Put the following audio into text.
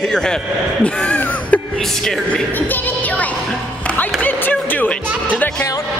Hit your head. You scared me. You didn't do it. I did too do it. Did that count?